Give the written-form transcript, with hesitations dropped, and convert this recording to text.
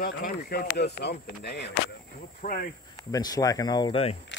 About time your coach does something, damn. We'll pray. I've been slacking all day.